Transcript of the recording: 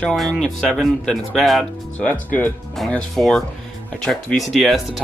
Showing. If 7, then it's bad. So that's good. Only has 4. I checked VCDS, the